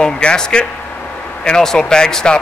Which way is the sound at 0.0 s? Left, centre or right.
Centre.